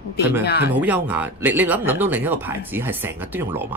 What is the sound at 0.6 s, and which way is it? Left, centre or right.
Speech, centre.